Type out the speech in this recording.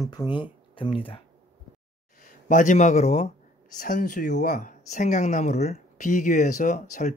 풍이 듭니다. 마지막으로 산수유와 생강나무를 비교해서.